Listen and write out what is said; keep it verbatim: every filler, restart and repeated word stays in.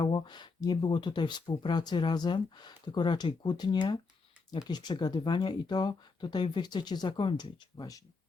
Nie było tutaj współpracy razem, tylko raczej kłótnie, jakieś przegadywania i to tutaj wy chcecie zakończyć właśnie.